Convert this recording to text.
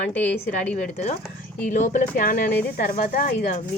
వంట చేసి రెడీ పెడుతుందో ఈ లోపల ఫ్యాన్ అనేది తర్వాత ఇది.